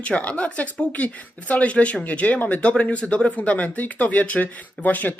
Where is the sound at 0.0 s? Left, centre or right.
Left.